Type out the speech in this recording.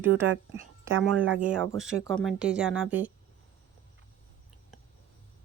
ভিডিওটা কেমন লাগে অবশ্যই কমেন্টে জানাবে।